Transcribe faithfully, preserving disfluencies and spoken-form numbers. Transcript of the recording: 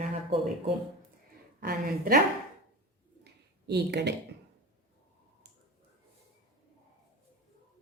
ಹಾಕ್ಕೋಬೇಕು. ಆನಂತರ ಈ ಕಡೆ.